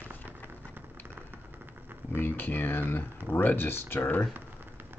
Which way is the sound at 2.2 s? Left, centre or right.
Left.